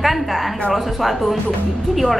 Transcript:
Kan kalau sesuatu untuk gigi.